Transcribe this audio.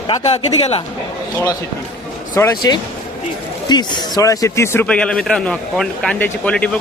काका, किती गेला? 1630. 1630, 1630 रुपये गेला मित्रांनो. कांद्याची क्वालिटी बघू.